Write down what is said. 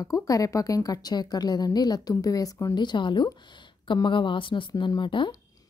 కరివేపాకు ఏం కట్ చేయక్కర్లేదండి, ఇలా తుంపి వేసుకోండి చాలు, కమ్మగా వాసన వస్తుందన్నమాట.